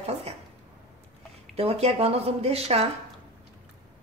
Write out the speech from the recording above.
Fazendo. Então, aqui agora nós vamos deixar.